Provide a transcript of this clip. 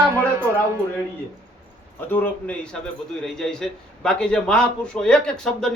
મળે તો રાવું રેડીએ. અધૂરપને હિસાબે બધું રહી જાય છે. બાકી જે મહાપુરુષો એક એક શબ્દની.